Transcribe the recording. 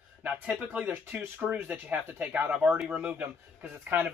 Now, typically there's two screws that you have to take out. I've already removed them because it's kind of